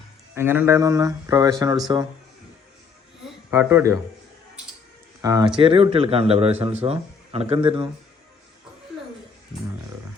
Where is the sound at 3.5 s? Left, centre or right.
Centre.